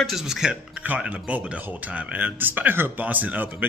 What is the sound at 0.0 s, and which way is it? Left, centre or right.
Speech, centre.